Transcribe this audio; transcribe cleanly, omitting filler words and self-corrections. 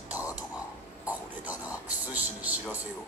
た跡がこれだな。薬師に知らせよう。